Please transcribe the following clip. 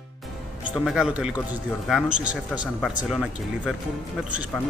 Στο μεγάλο τελικό της διοργάνωσης έφτασαν Μπαρτσελώνα και Λίβερπουλ, με τους Ισπανούς.